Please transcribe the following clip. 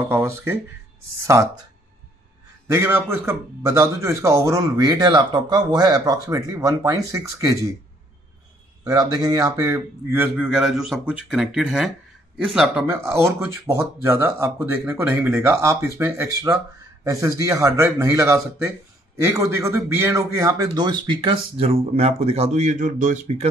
Covers के साथ। देखिए मैं आपको इसका बता दूं, जो इसका ओवरऑल वेट है लैपटॉप का वो है अप्रॉक्सीमेटली 1.6 kg। अगर आप देखेंगे यहाँ पे USB वगैरह जो सब कुछ कनेक्टेड है इस लैपटॉप में, और कुछ बहुत ज़्यादा आपको देखने को नहीं मिलेगा। आप इसमें एक्स्ट्रा SSD या हार्ड ड्राइव नहीं लगा सकते। एक और देखो तो B&O के यहाँ पे दो स्पीकर्स जरूर मैं आपको दिखा दूँ। ये जो दो स्पीकर्स।